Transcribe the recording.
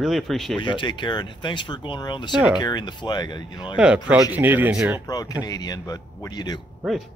Really appreciate that. Well, you take care, and thanks for going around the city carrying the flag. I proud Canadian here. I'm so proud Canadian, but what do you do? Right.